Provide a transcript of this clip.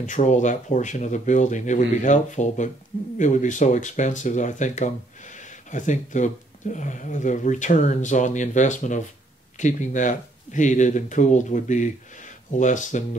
Control that portion of the building. It would be helpful, but it would be so expensive that I think the returns on the investment of keeping that heated and cooled would be less than.